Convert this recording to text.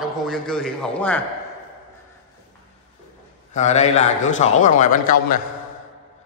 Trong khu dân cư hiện hữu ha. Rồi đây là cửa sổ ra ngoài ban công nè.